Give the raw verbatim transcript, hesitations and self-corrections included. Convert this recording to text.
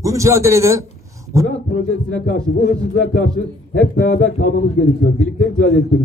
Bu mücadelede bu rant projesine karşı, bu hırsızlığa karşı hep beraber kalmamız gerekiyor. Birlikte mücadele etmemiz.